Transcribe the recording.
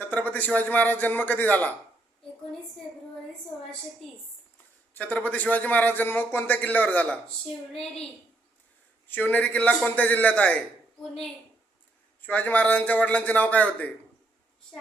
छत्रपती शिवाजी महाराज जन्म कधी झाला? 19 फेब्रुवारी 1630. छत्रपती शिवाजी महाराज जन्म कोणत्या किल्ल्यावर झाला? शिवनेरी. शिवनेरी किल्ला कोणत्या जिल्ह्यात आहे? पुणे. शिवाजी महाराजांच्या वडिलांचे नाव काय होते?